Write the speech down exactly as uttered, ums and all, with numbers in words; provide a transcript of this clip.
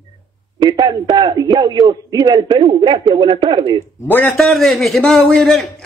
De Santa Yauyos, viva el Perú. Gracias, buenas tardes. Buenas tardes, mi estimado Wilber.